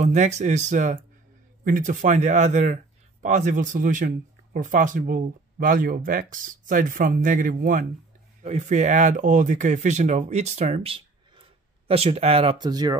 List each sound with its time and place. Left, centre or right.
0.0 s speech: right